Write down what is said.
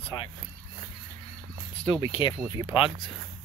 So still be careful with your plugs.